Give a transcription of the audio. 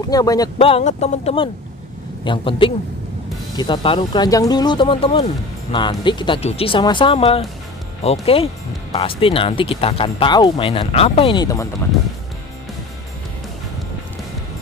Banyak banget teman-teman. Yang penting kita taruh keranjang dulu teman-teman. Nanti kita cuci sama-sama. Oke, pasti nanti kita akan tahu mainan apa ini teman-teman.